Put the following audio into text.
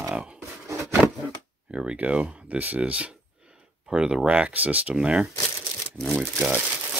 Here we go. This is part of the rack system there. And then we've got